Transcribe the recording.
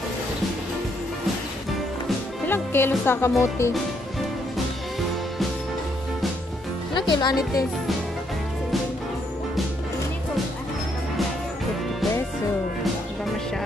Ilang kilo sa kamote? Ilang kilo anite? 50 peso. Iba masyado.